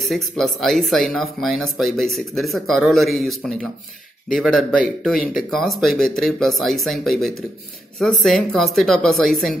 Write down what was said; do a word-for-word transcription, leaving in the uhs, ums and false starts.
Six plus i sin of minus pi by six. That is a corollary use பண்ணிக்கலாம். Divided by two into cos pi by three plus i sin pi by three. So same cos theta plus i sin.